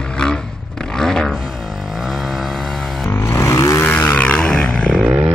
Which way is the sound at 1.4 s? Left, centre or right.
Centre.